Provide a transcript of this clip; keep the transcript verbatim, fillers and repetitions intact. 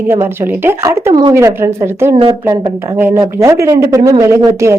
அப்படிங்கிற மாதிரி சொல்லிட்டு அடுத்த மூவி ரெஃபரன்ஸ் எடுத்து இன்னொரு பிளான் பண்றாங்க. என்ன அப்படின்னா, இப்படி ரெண்டு பேருமே மெழுகுவர்த்தி.